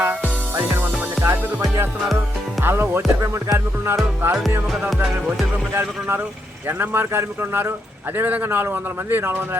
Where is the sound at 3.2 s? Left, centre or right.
Right.